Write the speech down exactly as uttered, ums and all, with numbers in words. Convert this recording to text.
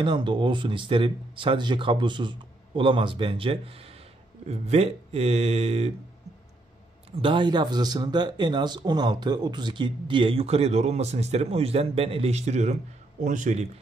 Anda olsun isterim. Sadece kablosuz olamaz bence. Ve e, dahili hafızasının da en az on altı otuz iki diye yukarıya doğru olmasını isterim. O yüzden ben eleştiriyorum. Onu söyleyeyim.